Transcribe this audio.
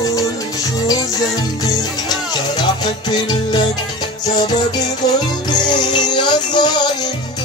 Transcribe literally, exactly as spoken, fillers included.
شو ذنبي، شرحت لك سبب ظلمي يا ظالم.